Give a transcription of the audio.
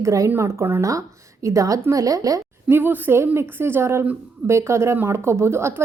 Grind ಮಾಡ್ಕೊಳ್ಳೋಣ. ಇದಾದಮೇಲೆ ನೀವು ಸೇಮ್ ಮಿಕ್ಸಿ ಜಾರಲ್ಲಿ ಬೇಕಾದರೆ ಮಾಡ್ಕೋಬೋದು ಅಥವಾ.